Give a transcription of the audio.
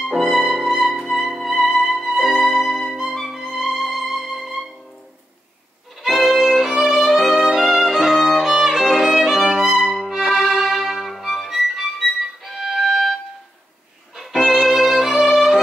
(no speech)